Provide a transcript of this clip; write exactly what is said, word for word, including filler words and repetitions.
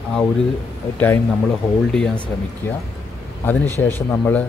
ആ ഒരു ടൈം നമ്മൾ ഹോൾഡ് ചെയ്യാൻ ശ്രമിക്കുക. അതിനുശേഷം നമ്മൾ.